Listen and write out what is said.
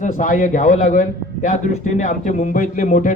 सहाय्य घ्यावं लागेल. त्या दृष्टीने आमचे मुंबईतले मोठे.